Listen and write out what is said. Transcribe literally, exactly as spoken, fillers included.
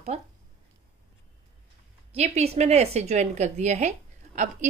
पर ये पीस मैंने ऐसे ज्वाइन कर दिया है। अब।